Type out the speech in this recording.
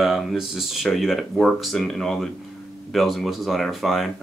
This is just to show you that it works and all the bells and whistles on it are fine.